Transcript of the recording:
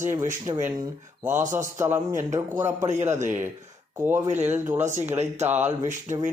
விஷ்ணுவின் வாசஸ்தலம் என்று கூறப்படுகிறது. கோவிலில் துளசி கிடைத்தால் விஷ்ணுவின்